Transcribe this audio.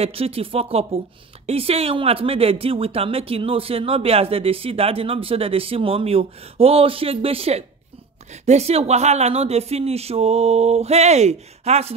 Treat e fuck up o. E say e want make dem deal with am, make e know say no be as dem dey see daddy, no be so dem dey see mommy o. Oh, shegbe sheg. They say wahala no dey finish o. Hey, as.